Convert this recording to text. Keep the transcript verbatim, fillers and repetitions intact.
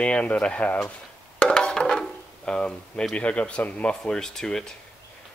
That I have. Um, maybe hook up some mufflers to it.